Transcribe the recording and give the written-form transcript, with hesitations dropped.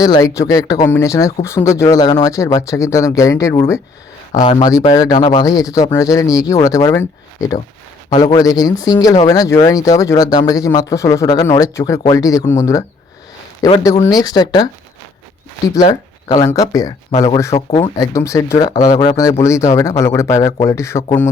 Light চোখে একটা combination আছে, খুব সুন্দর জোড়া লাগানো আছে। এর বাচ্চা কিন্তু একদম গ্যারেন্টেড উড়বে। আর মাদি পায়রা ডানা বাঁধাই আছে, তো আপনারা চাইলে নিয়ে গিয়ে ওড়াতে পারবেন। এটাও ভালো করে দেখে নিন, সিঙ্গেল হবে না, জোড়ায় নিতে হবে। জোড়ার দাম রেখেছি মাত্র 1600 টাকা। নরের চোখের কোয়ালিটি দেখুন বন্ধুরা। এবার দেখুন নেক্সট একটা টিপলার কালাঙ্কা পেয়ার, ভালো করে শখ করুন, একদম সেট জোড়া, আলাদা করে আপনাদের বলে দিতে হবে না। ভালো করে পায়রার কোয়ালিটির শখ করুন।